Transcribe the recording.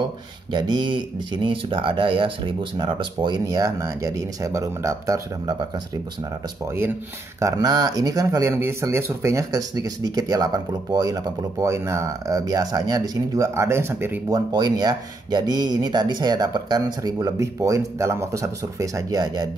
Jadi di sini sudah ada ya 1900 poin ya. Nah, jadi ini saya baru mendaftar sudah mendapatkan 1900 poin. Karena ini kan kalian bisa lihat surveinya sedikit-sedikit ya, 80 poin, 80 poin. Nah, biasanya di sini juga ada yang sampai ribuan poin ya. Jadi ini tadi saya dapatkan 1000 lebih poin dalam waktu satu survei saja. Jadi